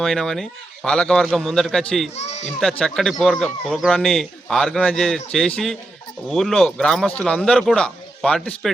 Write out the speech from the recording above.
అయినామని పాలకవర్గం ముందటికొచ్చి ఇంత చక్కటి ప్రోగ్రాన్ని ఆర్గనైజ్ చేసి ఊర్లో గ్రామస్తులందరూ కూడా పార్టిసిపేట్.